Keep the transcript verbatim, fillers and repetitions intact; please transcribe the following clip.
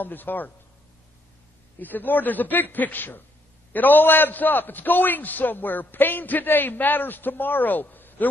His heart. He said, Lord, there's a big picture. It all adds up. It's going somewhere. Pain today matters tomorrow. There